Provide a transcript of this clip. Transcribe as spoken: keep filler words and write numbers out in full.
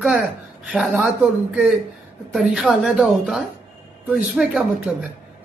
का ख्यालात और उनके तरीक़ा अलहदा होता है, तो इसमें क्या मतलब है?